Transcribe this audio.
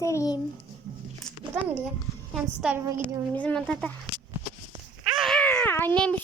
Göstereyim. Buradan mı diye? Yanlış tarafa gidiyorum bizim odada. Aa, annem.